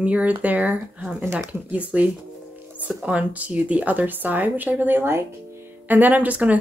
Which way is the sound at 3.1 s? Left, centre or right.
Right.